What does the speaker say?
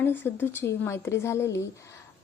आणि सिद्धूची मैत्री झालेली.